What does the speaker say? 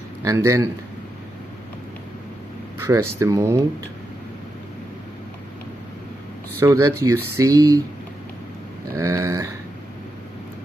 And then press the mode so that you see.